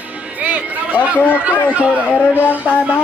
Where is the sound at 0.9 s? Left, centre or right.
Left.